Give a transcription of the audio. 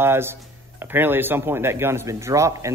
Apparently at some point that gun has been dropped and